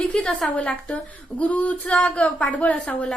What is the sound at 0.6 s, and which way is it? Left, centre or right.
Speech, left.